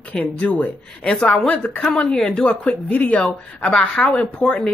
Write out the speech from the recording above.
can do it. And so I wanted to come on here and do a quick video about how important it